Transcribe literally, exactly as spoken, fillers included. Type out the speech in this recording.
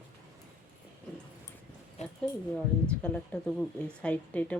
দেখো, এই অরেঞ্জ কালারটা তবু এই সাইডটা এটা।